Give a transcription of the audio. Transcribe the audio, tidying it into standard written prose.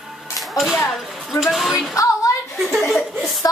Oh yeah, remember we? Oh, what? Stop.